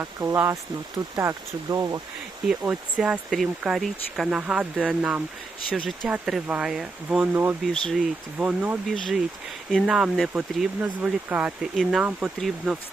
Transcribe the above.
Класно, тут так чудово. І оця стрімка річка нагадує нам, що життя триває, воно біжить, воно біжить, і нам не потрібно зволікати, і нам потрібно.